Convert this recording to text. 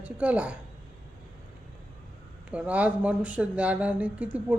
कला. पण आज मनुष्य ज्ञानाने किती पुढे.